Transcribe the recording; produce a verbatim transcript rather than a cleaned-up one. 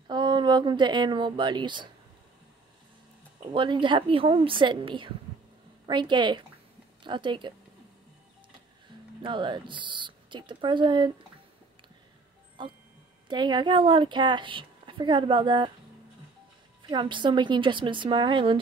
Hello and welcome to Animal Buddies. What did Happy Home send me? Rank A. I'll take it. Now let's take the present. Oh, dang, I got a lot of cash. I forgot about that. I forgot I'm still making adjustments to my island.